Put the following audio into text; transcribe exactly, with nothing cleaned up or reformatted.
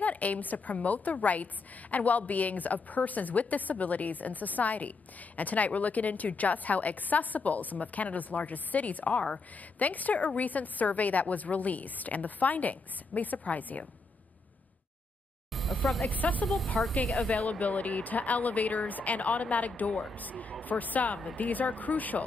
That aims to promote the rights and well-beings of persons with disabilities in society. And tonight we're looking into just how accessible some of Canada's largest cities are, thanks to a recent survey that was released, and the findings may surprise you. From accessible parking availability to elevators and automatic doors, for some, these are crucial.